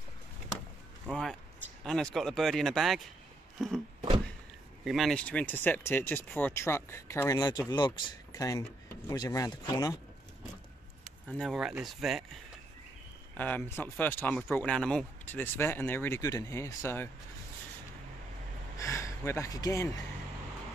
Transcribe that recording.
Right, Anna's got the birdie in a bag. We managed to intercept it just before a truck carrying loads of logs came whizzing round the corner. And now we're at this vet. It's not the first time we've brought an animal to this vet, and they're really good in here, so we're back again.